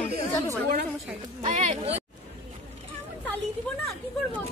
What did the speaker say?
চালিয়ে দিব না, কি করবো?